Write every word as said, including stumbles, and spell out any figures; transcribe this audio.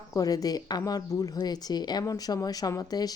করে দে, আমার ভুল হয়েছে। এমন সময় সমতা এসে।